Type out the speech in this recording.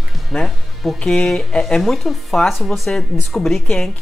né? Porque é muito fácil você descobrir quem é.